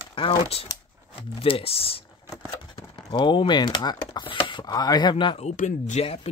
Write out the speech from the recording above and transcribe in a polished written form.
out this. Oh man, I have not opened